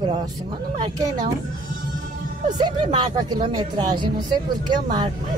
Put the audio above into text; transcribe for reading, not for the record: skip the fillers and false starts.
Próximo. Eu não marquei, não. Eu sempre marco a quilometragem, não sei por que eu marco, mas